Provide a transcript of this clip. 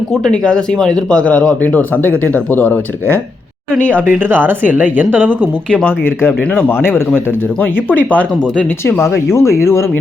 கூட்டணிக்காக சீமான் எதிர்பார்க்கிறாரோ அப்படின்ற ஒரு சந்தேகத்தையும் தற்போது வர வச்சிருக்கு. கூட்டணி அப்படின்றது அரசியலில் எந்த அளவுக்கு முக்கியமாக இருக்கு அப்படின்னு நம்ம அனைவருக்குமே தெரிஞ்சிருக்கும். இப்படி பார்க்கும்போது நிச்சயமாக இவங்க இருவரும்.